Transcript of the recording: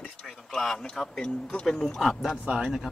Display ตรงกลางนะครับ ซึ่งเป็นมุมอับด้านซ้ายนะครับ